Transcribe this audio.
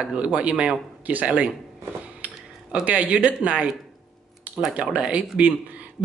Gửi qua email chia sẻ liền. Ok, dưới đít này là chỗ để pin.